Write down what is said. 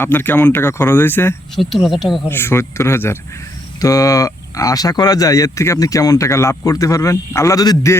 আপনার কেমন টাকা খরচ হয়েছে? 70,000 টাকা খরচ। 70,000। তো আশা করা যায় এর থেকে আপনি কেমন টাকা লাভ করতে পারবেন, আল্লাহ যদি।